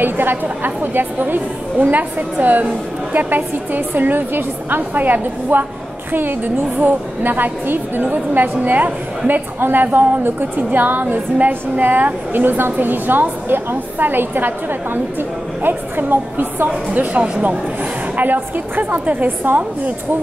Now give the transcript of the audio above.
La littérature afro-diasporique, on a cette capacité, ce levier juste incroyable de pouvoir créer de nouveaux narratifs, de nouveaux imaginaires, mettre en avant nos quotidiens, nos imaginaires et nos intelligences. Et en ça, la littérature est un outil extrêmement puissant de changement. Alors, ce qui est très intéressant, je trouve,